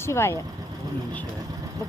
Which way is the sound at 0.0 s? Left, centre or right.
Left.